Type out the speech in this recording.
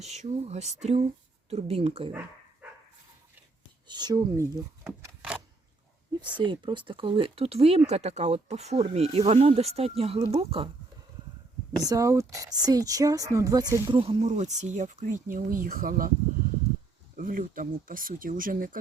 Що гострю турбінкою. Що вмію. І все. І просто коли тут виїмка така от по формі, і вона достатньо глибока. За от цей час, ну, у 22-му році я в квітні уїхала, в лютому, по суті, вже не.